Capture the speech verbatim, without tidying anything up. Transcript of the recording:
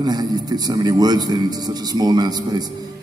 Don't know how you fit so many words then into such a small amount of space.